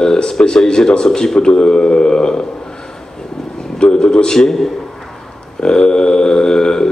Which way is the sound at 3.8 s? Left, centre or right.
Left.